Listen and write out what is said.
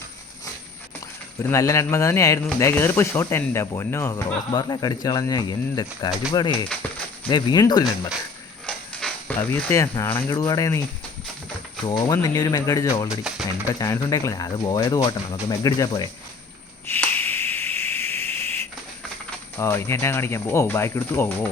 ഒരു നല്ല നട്മക തന്നെയായിരുന്നു. ദേ കയറിപ്പോയി ഷോട്ട്. എന്റെ പൊന്നോ, ക്രോസ് ബാറിലേക്ക് അടിച്ചു കളഞ്ഞ എന്റെ കഴിവടേ. ദേ വീണ്ടും ഒരു നട്മക്. അവിയത്തെ നാണം കെടുവാടേ നീ. ടോമൻ നിന്നെ ഒരു മെഗടിച്ചോ ഓൾറെഡി. എന്താ ചാൻസ് ഉണ്ടായിക്കളഞ്ഞ. അത് പോയത് പോട്ടെ, നമുക്ക് മെഗടിച്ചാൽ പോരെ. ഓ, ഇനി എന്നാ കാണിക്കാൻ പോ? ഓ, ബാക്ക് എടുത്തു. ഓ ഓ.